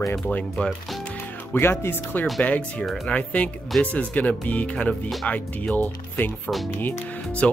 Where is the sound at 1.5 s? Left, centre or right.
Left.